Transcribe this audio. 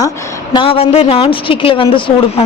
நான் வந்து நான்ஸ்டிக்கில் வந்து சூடு.